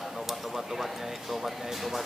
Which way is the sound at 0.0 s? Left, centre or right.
Centre.